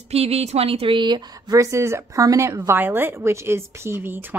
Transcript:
PV23 versus Permanent Violet, which is PV20.